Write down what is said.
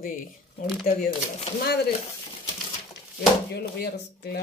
De ahorita Día de las Madres. Pero yo lo voy a reciclar.